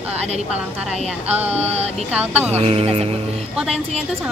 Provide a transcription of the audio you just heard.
Ada di Palangkaraya, di Kalteng lah kita sebut. Potensinya itu sangat.